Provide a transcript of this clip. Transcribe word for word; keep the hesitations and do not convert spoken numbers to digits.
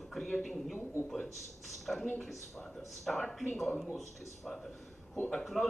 Creating new Upaj, stunning his father, startling almost his father, who acknowledged.